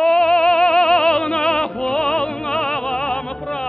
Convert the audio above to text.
Полно, полно вам.